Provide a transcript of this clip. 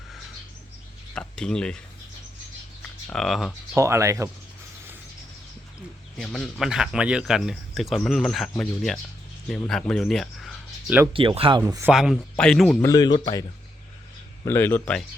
ตัดทิ้งเลย เพราะอะไรครับ เนี่ยมันหักมาเยอะกันเนี่ยแต่ก่อนมันหักมาอยู่เนี่ย เนี่ยมันหักมาอยู่เนี่ย แล้วเกี่ยวข้าวฟางมันไปนู่นมันเลยรถไปนะ มันเลยรถไป